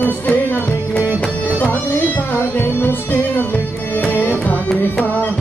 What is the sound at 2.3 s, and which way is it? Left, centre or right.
Music, left.